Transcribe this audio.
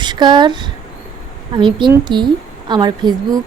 নমস্কার, আমি পিঙ্কি। আমার ফেসবুক।